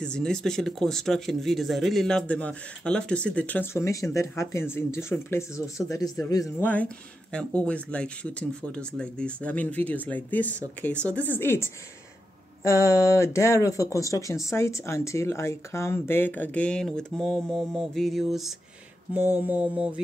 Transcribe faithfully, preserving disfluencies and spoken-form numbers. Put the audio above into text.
You know, especially construction videos. I really love them. I, I love to see the transformation that happens in different places. Also, that is the reason why I'm always like shooting photos like this. I mean, videos like this. Okay, so this is it. Uh, diary of a construction site. Until I come back again with more, more, more videos, more, more, more videos.